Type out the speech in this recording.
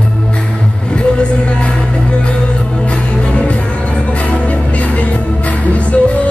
Wasn't like the girl only in California bleeding.